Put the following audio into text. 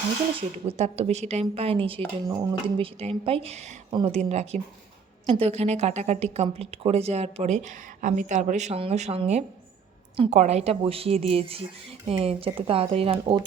হয়েছিলো সেটুকু। তার তো বেশি টাইম পাইনি, সেই জন্য অন্যদিন বেশি টাইম পাই, অন্যদিন রাখি। তো এখানে কাটাকাটি কমপ্লিট করে যাওয়ার পরে আমি তারপরে সঙ্গে সঙ্গে কড়াইটা বসিয়ে দিয়েছি, যাতে তাড়াতাড়ি ও।